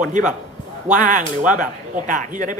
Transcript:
คนที่แบบว่างหรือว่าแบบโอกาสที่จะได้ไป